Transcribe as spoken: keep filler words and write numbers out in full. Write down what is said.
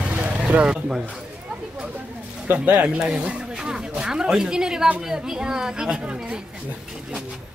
कुरा भयो। ल दाइ, हामी लाग्यौँ है। हाम्रो खिचिदिनु रे बाबु, यो दिदीको।